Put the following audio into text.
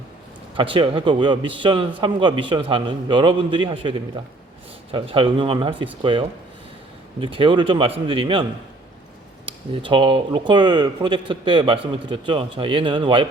같이 할 거고요. 미션 3과 미션 4는 여러분들이 하셔야 됩니다. 자, 잘 응용하면 할 수 있을 거예요. 이제 개요를 좀 말씀드리면 이제 저 local 프로젝트 때 말씀을 드렸죠. 자, 얘는